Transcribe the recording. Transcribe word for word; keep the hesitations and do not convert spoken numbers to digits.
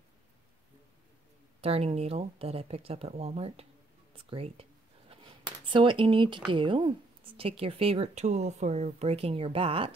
darning needle that I picked up at Walmart. It's great. So what you need to do is take your favorite tool for breaking your bat.